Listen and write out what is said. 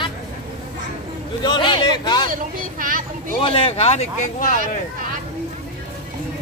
สุดยอดเลยเลขา หลวงพี่คะหลวงพี่ โอ้เลขานี่เก่งมากเลย